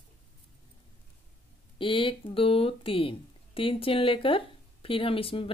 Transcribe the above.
1 2 3, 3 chain लेकर फिर हम इसमें।